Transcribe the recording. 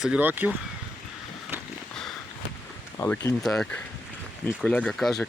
Років. Але кінь, так як мій колега каже,